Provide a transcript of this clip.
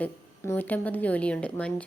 150 ജോലിയുണ്ട്. മഞ്ജു.